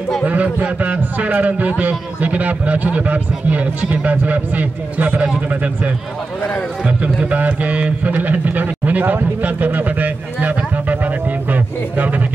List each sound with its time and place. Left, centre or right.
0.3 s a man's voice: right
7.0 s a man's voice: right
11.5 s a sound: right